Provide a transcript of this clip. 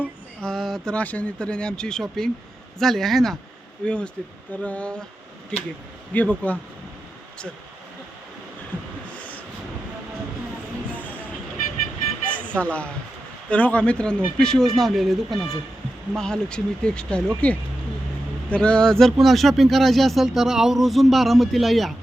तर अशा तऱ्हेने आमची शॉपिंग झाली आहे ना व्यवस्थित. तर ठीक आहे, घे बघा, चल. चला तर हो का मित्रांनो, पिशवीच नाव लिहिलं दुकानाचं, महालक्ष्मी टेक्स्टाईल. ओके, तर जर कुणाला शॉपिंग करायची असेल तर आवर्जून बारामतीला या.